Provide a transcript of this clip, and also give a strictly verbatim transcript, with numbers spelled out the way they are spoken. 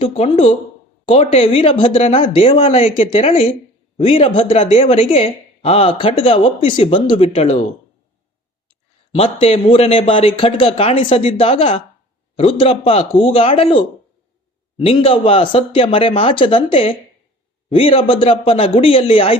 ಇಟ್ಟುಕೊಂಡು ಕೋಟೆ ವೀರಭದ್ರನ ದೇವಾಲಯಕ್ಕೆ ತೆರಳಿ ವೀರಭದ್ರ ದೇವರಿಗೆ ಆ ಖಡ್ಗ ಒಪ್ಪಿಸಿ ಬಂದು ಬಿಟ್ಟಳು. ಮತ್ತೆ ಮೂರನೇ ಬಾರಿ ಖಡ್ಗ ಕಾಣಿಸದಿದ್ದಾಗ ರುದ್ರಪ್ಪ ಕೂಗಾಡಲು ನಿಂಗವ್ವ ಸತ್ಯ ಮರೆಮಾಚದಂತೆ ವೀರಭದ್ರಪ್ಪನ ಗುಡಿಯಲ್ಲಿ.